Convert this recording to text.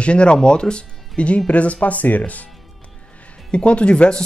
General Motors e de empresas parceiras. Enquanto diversos